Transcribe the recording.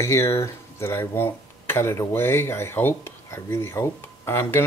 Here that I won't cut it away, I hope, I really hope. I'm going